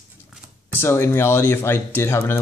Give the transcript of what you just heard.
So in reality, if I did have another